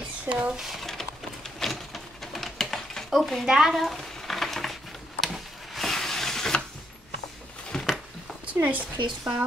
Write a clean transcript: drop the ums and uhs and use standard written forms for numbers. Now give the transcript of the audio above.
So open that up. It's a nice case file.